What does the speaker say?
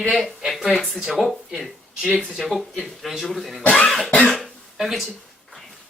1에 fx제곱 1, gx제곱 1 이런 식으로 되는 거야. 알겠지?